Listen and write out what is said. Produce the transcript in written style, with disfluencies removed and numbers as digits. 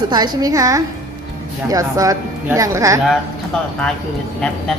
สุดท้ายใช่ไหมคะ หยอดซอสยังเหรอคะ เหลือขั้นตอนสุดท้ายคือแนบ